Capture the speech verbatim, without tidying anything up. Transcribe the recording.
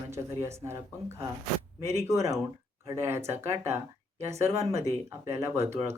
सर्वांच्या घरी असणारा पंखा, मेरी गो राऊंड, घड्याळाचा काटा या सर्वांमध्ये आपल्याला वर्तुळाकार.